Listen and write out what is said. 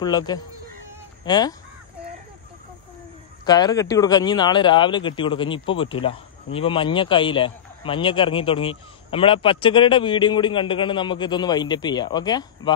പിള്ളൊക്കെ കയറ് കെട്ടി കൊടുക്കാം. ഇനി നാളെ രാവിലെ കെട്ടി കൊടുക്കാം. ഇനി ഇപ്പോൾ പറ്റൂല. ഇനിയിപ്പോൾ മഞ്ഞൊക്കെ ആയില്ലേ, മഞ്ഞൊക്കെ ഇറങ്ങി തുടങ്ങി. നമ്മുടെ പച്ചക്കറിയുടെ വീഡിയോയും കൂടി കണ്ടു കണ്ട് നമുക്ക് ഇതൊന്ന് വൈൻഡപ്പ് ചെയ്യാം. ഓക്കെ, വാ.